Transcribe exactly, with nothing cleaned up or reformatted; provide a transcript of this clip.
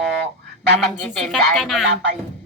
Sisikat babanggitin dahil ka na. wala pa yung